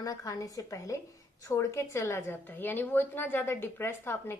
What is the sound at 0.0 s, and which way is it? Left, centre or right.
A woman's voice, left.